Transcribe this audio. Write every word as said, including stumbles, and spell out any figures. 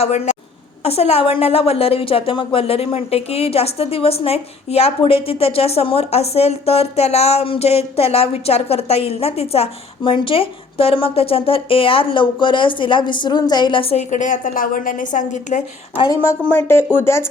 लावण्या असं लावण्याला वल्लरी विचारते. मग वल्लरी म्हणते की जास्त दिवस नाहीत, यापुढे ती त्याच्यासमोर असेल तर त्याला म्हणजे त्याला विचार करता येईल ना तिचा, म्हणजे तर मग त्याच्यानंतर ए आर लवकरच तिला विसरून जाईल असं इकडे आता लावण्याने सांगितले. आणि मग म्हणते उद्याच.